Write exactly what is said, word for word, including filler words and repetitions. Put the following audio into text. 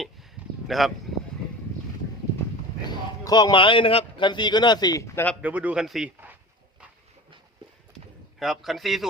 นะครับ คอกไม้นะครับ คันซีก็หน้าซีนะครับ เดี๋ยวมาดูคันซี ครับคันซีส